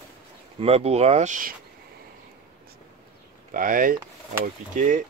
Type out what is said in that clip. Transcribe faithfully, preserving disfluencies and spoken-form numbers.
Ma bourrache, pareil, à repiquer.